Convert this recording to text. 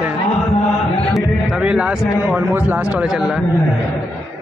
तभी last, almost last वाला चल रहा है।